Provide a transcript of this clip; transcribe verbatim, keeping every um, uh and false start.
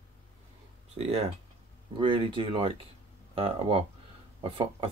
So yeah, really do like, uh, well, I, I